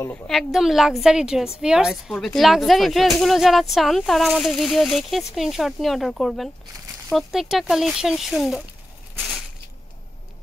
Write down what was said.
একদম luxury dress viewers. Luxury ড্রেসগুলো যারা চান তারা আমাদের ভিডিও দেখে স্ক্রিনশট নিয়ে অর্ডার করবেন। প্রত্যেকটা কালেকশন সুন্দর।